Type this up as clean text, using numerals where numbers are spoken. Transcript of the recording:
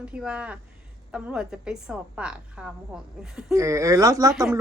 ที่ว่าตำรวจจะไปสอบปากคำของ เออเออแล้วตำ